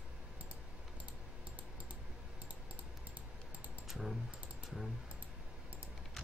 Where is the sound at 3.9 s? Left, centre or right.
Centre.